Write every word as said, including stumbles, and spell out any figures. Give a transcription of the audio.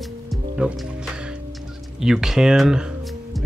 Nope. You can.